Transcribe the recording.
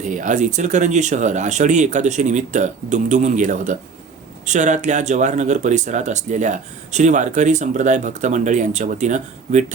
आज इचलकरंजी शहर आषाढी एकादशीनिमित्त दुमदुमून गेलं होतं. शहरातल्या जवाहरनगर परिसरात असलेल्या श्री वारकरी संप्रदाय भक्त मंडळी यांच्या वतीनं विठ्ठल.